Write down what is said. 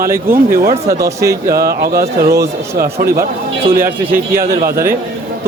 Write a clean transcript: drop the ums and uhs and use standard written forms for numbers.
আলাইকুম viewers, 10ই August রোজ শনিবার চলে আসছে সেই পেঁয়াজের বাজারে। তো।